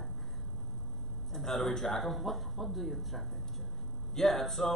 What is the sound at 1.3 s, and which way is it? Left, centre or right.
A man's voice, centre.